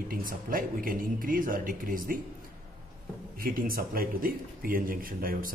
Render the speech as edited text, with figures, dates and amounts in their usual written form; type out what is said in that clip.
Heating supply, we can increase or decrease the heating supply to the PN junction diodes.